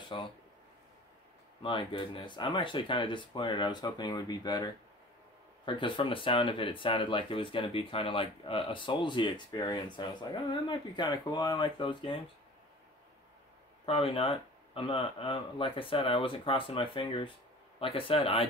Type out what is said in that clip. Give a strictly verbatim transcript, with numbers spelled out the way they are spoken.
My goodness. I'm actually kind of disappointed. I was hoping it would be better. Because from the sound of it, it sounded like it was going to be kind of like a, a Soulsy experience. And I was like, oh, that might be kind of cool. I like those games. Probably not. I'm not, uh, like I said, I wasn't crossing my fingers. Like I said, I